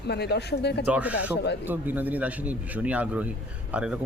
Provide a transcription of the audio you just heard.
মানে দর্শকদের কাছে কতটা আশাবাদী? দর্শক তো বিনোদিনী দাসী নিয়ে ভীষণই আগ্রহী, আর এরকম।